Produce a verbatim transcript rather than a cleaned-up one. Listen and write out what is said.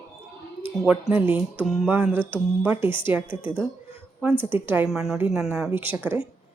ಒಟ್ಟಿನಲ್ಲಿ ತುಂಬ ಅಂದರೆ ತುಂಬ ಟೇಸ್ಟಿ ಆಗ್ತೈತಿ ಇದು. ಒಂದು ಸತಿ ಟ್ರೈ ಮಾಡಿ ನೋಡಿ ನನ್ನ ವೀಕ್ಷಕರೇ.